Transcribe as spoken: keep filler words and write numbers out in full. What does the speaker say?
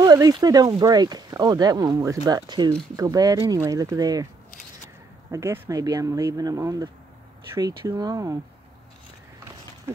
Well, at least they don't break. Oh, that one was about to go bad anyway. Look there. I guess maybe I'm leaving them on the tree too long.